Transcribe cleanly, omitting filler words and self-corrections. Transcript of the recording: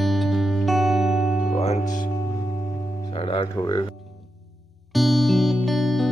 5, 8:30 हो गए।